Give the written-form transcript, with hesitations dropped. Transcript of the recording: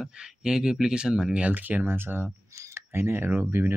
एआईको application भनेको health केयरमा छ, होइन, विभिन्न।